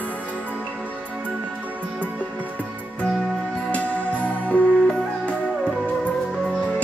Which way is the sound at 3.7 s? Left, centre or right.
Left.